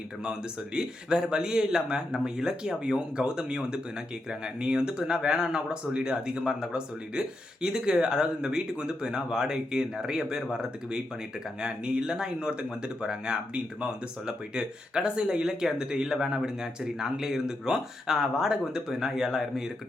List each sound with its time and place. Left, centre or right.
0.3 s speech: centre